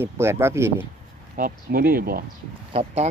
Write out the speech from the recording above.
เปิดว่าพี่นี่ ครับมื้อนี้บ่ ครับทาง